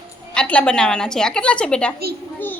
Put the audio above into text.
આટલા બનાવવાના છે. આ કેટલા છે બેટા?